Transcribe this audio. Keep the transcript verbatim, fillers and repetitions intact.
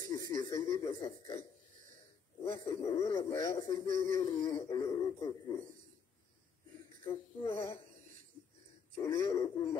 Fiafia e fai nei mea faafetai. Ua foi ma ola mai a o fai mea nei o le o le o tautua. Tautua so le o lo.